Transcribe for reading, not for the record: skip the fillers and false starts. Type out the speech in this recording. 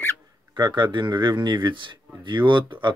Как один ревнивец, идиот.